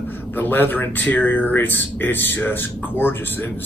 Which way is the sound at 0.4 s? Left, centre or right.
Left.